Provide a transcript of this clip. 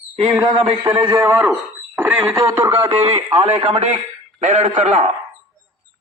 ఈ విధంగా మీకు తెలియజేయవారు శ్రీ విజయదుర్గాదేవి ఆలయ కమిటీ, నేరేడుచర్ల.